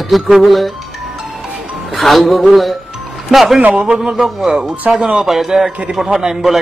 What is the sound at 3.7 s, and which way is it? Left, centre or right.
Speech, right.